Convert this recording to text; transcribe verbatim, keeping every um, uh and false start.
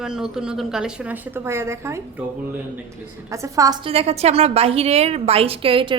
নতুন নতুন কালেকশন আসছে তো ভাইয়া দেখাই। Double layer necklace. আচ্ছা, ফার্স্টে দেখাচ্ছি আমরা বাহিরের বাইশ ক্যারেটের।